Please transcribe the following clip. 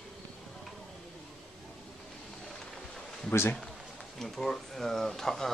बुझेँ।